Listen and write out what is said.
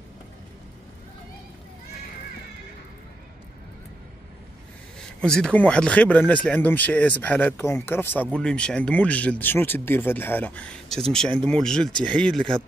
ونزيدكم واحد الخبرة، الناس اللي عندهم شي اس بحال هكا ومكرفصه، قول له يمشي عند مول الجلد. شنو تدير في هذه الحالة؟ تتمشي عند مول الجلد تيحيد لك هاد.